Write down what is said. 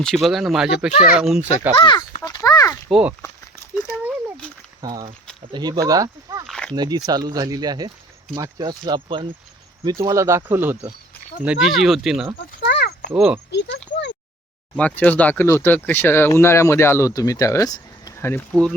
उंची बघा ना, माझ्यापेक्षा उंच आहे कापूस. पप्पा. हो. इथं बघ नदी. हा, आता ही बघा, नदी चालू झालेली आहे. मागच्या वेळेस मी तुम्हाला दाखवलं होतं नदी जी होती ना. पप्पा. हो. इथं. मागच्या वेळेस दाखवलं होतं कशा उन्हाळ्यामध्ये आलो होतो मी त्यावेळेस आणि पूर्ण.